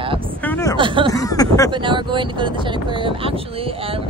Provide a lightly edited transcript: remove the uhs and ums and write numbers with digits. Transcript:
Who knew? But now we're going to go to the Shedd Aquarium actually, and